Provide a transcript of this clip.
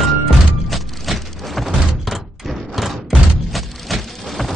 (no speech)